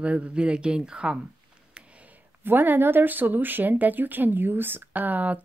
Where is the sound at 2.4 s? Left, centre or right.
Right.